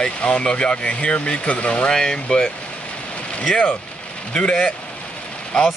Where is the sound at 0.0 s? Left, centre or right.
Left.